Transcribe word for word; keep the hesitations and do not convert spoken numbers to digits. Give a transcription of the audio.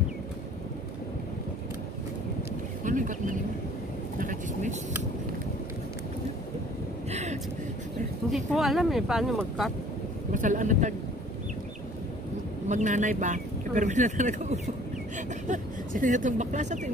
Ano yung kat man nimo? Nakachismis? Hindi ko alam eh paano mag-cut. Masalaan na tag magnanay ba? Kaya pero na talaga upo. Sino itong bakla sa.